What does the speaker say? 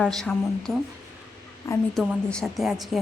সামন্ত। আমি তোমাদের সাথে আজকে।